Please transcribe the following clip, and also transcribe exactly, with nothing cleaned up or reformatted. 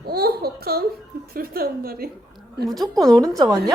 오, 감. 둘 다 한 다리. 무조건 오른쪽 아니야?